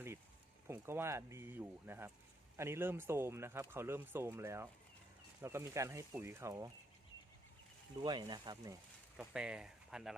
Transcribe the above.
ลิต ผมก็ว่าดีอยู่นะครับ อันนี้เริ่มโทรมนะครับ เขาเริ่มโทรมแล้ว แล้วก็มีการให้ปุ๋ยเขา ด้วยนะครับเนี่ยกาแฟพันธุ์อะไร